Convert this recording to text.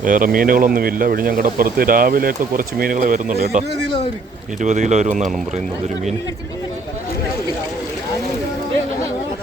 വേറെ മീനുകളൊന്നുമില്ല. വിഴിഞ്ഞം കടപ്പുറത്ത് രാവിലെയൊക്കെ കുറച്ച് മീനുകളെ വരുന്നുള്ളൂ കേട്ടോ. 20 കിലോ വരുമെന്നാണ് പറയുന്നത് ഒരു മീൻ.